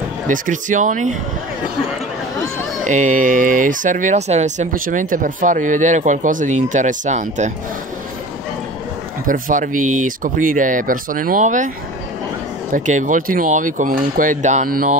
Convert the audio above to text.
Descrizioni, e servirà semplicemente per farvi vedere qualcosa di interessante, per farvi scoprire persone nuove, perché i volti nuovi comunque danno.